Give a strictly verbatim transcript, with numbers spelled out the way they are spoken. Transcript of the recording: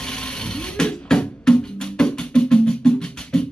(no speech)